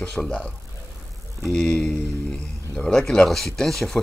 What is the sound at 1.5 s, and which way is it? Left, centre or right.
Speech, centre.